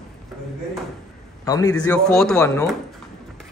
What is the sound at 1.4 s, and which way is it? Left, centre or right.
A man's voice, centre.